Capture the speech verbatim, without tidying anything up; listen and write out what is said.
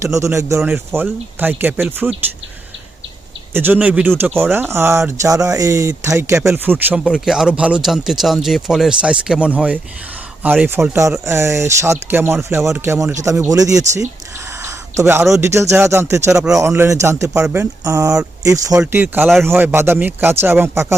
এটা নতুন এক ধরনের ফল, থাই ক্যাপেল ফ্রুট। এজন্য এই ভিডিওটা করা। আর যারা এই থাই ক্যাপেল ফ্রুট সম্পর্কে আরও ভালো জানতে চান যে ফলের সাইজ কেমন হয় আর এই ফলটার স্বাদ কেমন, ফ্লেভার কেমন, এটা তো আমি বলে দিয়েছি। তবে আরও ডিটেলস যারা জানতে চান, আপনারা অনলাইনে জানতে পারবেন। আর এই ফলটির কালার হয় বাদামি, কাঁচা এবং পাকা।